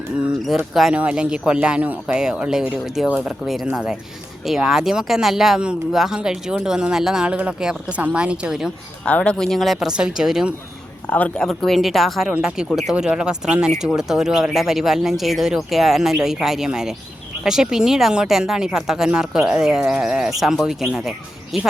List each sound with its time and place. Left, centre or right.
0.7 s speech: centre
0.9 s speech: centre
2.1 s speech: centre
9.0 s speech: centre
9.9 s speech: centre
11.3 s speech: centre
12.3 s speech: centre